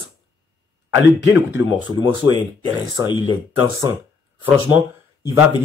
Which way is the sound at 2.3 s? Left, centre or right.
Centre.